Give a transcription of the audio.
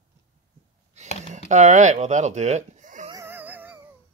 All right, well, that'll do it.